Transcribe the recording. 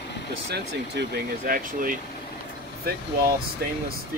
The sensing tubing is actually thick wall stainless steel.